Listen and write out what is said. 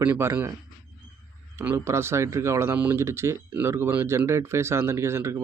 பண்ணி பாருங்கள். நம்மளுக்கு ப்ராசஸ் ஆகிட்டுருக்கு. அவ்வளோதான், முடிஞ்சிடுச்சு. இந்த இருக்கு பாருங்கள், generate face authentication இருக்குது.